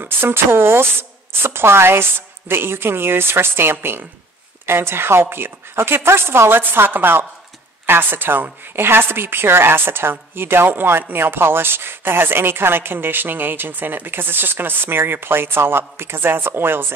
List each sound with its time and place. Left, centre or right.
0.0 s a woman's voice: right